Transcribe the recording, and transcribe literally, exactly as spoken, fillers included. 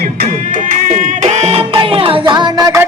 யானை.